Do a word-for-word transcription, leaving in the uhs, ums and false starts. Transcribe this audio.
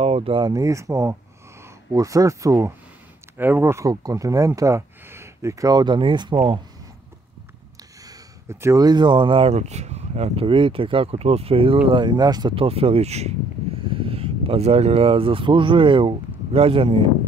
Kao da nismo u srcu evropskog kontinenta i kao da nismo civilizovan narod. Eto, vidite kako to sve izgleda i na šta to sve liči. Pa zar zaslužuju građani?